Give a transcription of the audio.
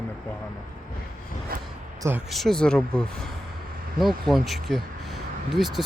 Непогано. Так, що заробив? На уклончики. 200.